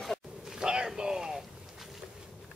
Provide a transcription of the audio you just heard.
Fireball.